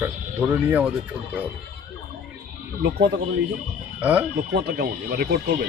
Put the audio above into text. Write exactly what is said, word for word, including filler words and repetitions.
ধরে নিয়ে আমাদের চলতে হবে। লক্ষ্যমাত্রা কত নিয়েছেন? হ্যাঁ। লক্ষ্যমাত্রা কেমন, এবার রেকর্ড করবেন?